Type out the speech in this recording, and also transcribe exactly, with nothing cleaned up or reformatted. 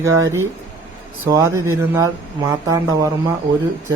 വികാരി സ്വാതി തിരുനാൾ മാർത്താണ്ഡവർമ്മ ഒരു.